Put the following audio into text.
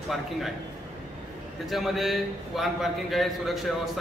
Parking आहे, त्याच्यामध्ये वाहन पार्किंग आहे, सुरक्षा व्यवस्था.